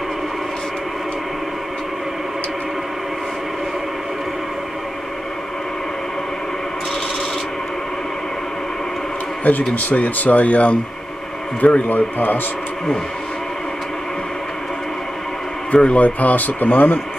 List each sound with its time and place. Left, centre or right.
9.4 s speech: left
15.7 s speech: left